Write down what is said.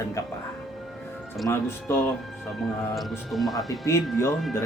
Ka pa. Sa mga gustong makatipid, yon.